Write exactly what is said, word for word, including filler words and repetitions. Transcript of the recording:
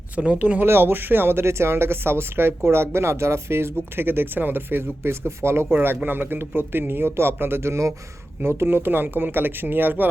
So নতুন হলে অবশ্যই আমাদের এই চ্যানেলটাকে সাবস্ক্রাইব করে রাখবেন, আর যারা ফেসবুক থেকে দেখছেন আমাদের ফেসবুক পেজকে ফলো করে রাখবেন। আমরা কিন্তু প্রতিনিয়ত আপনাদের জন্য নতুন নতুন আনকমন কালেকশন নিয়ে আসবো।